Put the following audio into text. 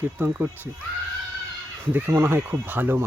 কীর্তন করছে, দেখে মনে হয় খুব ভালো।